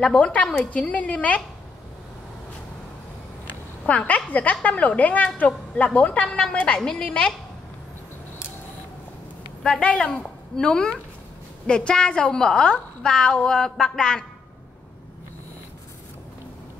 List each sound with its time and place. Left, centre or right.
0.1 s a woman's voice: centre
3.4 s a sound: left
4.3 s a woman's voice: left
9.6 s a woman's voice: centre